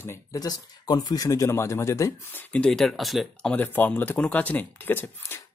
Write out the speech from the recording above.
নেই, এটা জাস্ট কনফিউশনের জন্য মাঝে মাঝে দেয়, কিন্তু এটার আসলে আমাদের ফর্মুলাতে কোনো কাজ নেই, ঠিক আছে।